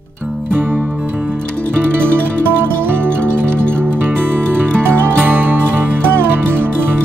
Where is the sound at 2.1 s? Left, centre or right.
Right.